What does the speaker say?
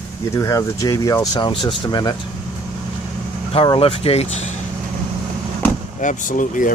You do have the JBL sound system in it. Power liftgate. Absolutely.